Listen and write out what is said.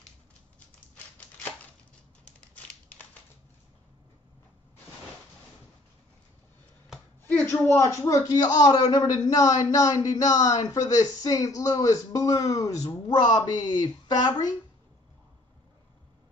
Future Watch rookie auto number to 999 for the St. Louis Blues, Robby Fabbri.